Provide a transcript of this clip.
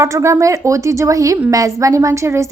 চট্টগ্রামের ঐতিহ্যবাহী মেজবানি মাংসের।